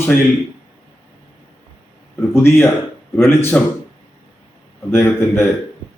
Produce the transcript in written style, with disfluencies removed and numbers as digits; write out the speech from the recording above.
ഒരു പുതിയ വെളിച്ചം അദ്ദേഹത്തിന്റെ.